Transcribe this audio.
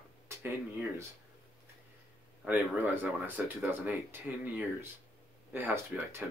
10 years. I didn't even realize that when I said 2008. 10 years. It has to be like 10